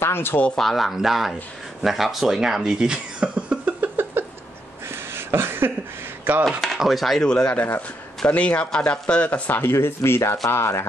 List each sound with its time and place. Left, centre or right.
0.0 s speech: left
0.6 s speech: centre
3.8 s a sound: right
6.3 s chopping: right
6.8 s speech: centre
7.2 s speech: centre
7.5 s speech: left
9.6 s speech: left